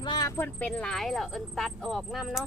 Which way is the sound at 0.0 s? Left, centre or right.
Centre.